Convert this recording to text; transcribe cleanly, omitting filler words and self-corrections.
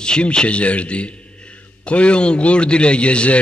Kim çezerdi? Koyun kurd ile gezer.